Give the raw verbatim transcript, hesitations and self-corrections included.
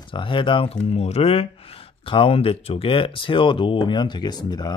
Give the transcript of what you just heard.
자, 해당 동물을 가운데 쪽에 세워 놓으면 되겠습니다.